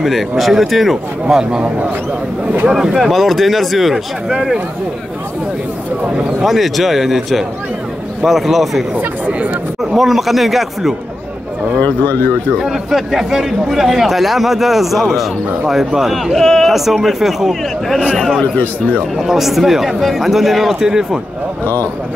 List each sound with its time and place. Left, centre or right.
0.0 s speech: centre
1.2 s speech: centre
2.7 s speech: centre
6.4 s speech: centre
8.9 s speech: right
9.9 s speech: centre
11.8 s speech: left
12.5 s speech: centre
16.3 s speech: centre
16.6 s speech: centre
19.1 s speech: centre
20.8 s speech: centre